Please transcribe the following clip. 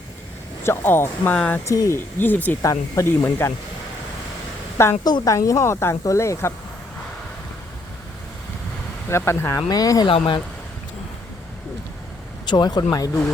จะออกมาที่ 24 ตันพอดีเหมือนกัน ต่างตู้ต่างยี่ห้อต่างตัวเลขครับ และปัญหาแม้ให้เรามา โชว์ให้คนใหม่ดู